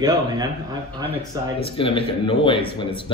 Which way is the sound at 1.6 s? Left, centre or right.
Centre.